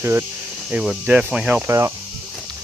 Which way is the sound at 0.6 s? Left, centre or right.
Centre.